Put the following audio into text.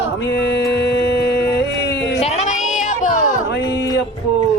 സ്വാമിയേ. ശരണമയ്യപ്പോ. അയ്യപ്പോ.